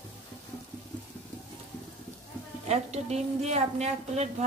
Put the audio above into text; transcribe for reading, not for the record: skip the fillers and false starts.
একটা ডিম দিয়ে আপনি এক প্লেট ভাত।